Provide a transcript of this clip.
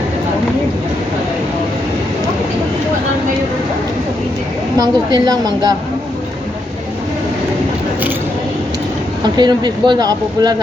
Bakit di ko kumuha ng mayroon sa gilid? Mangosteen lang, mangga. Ang kilong fishball, nakapopular.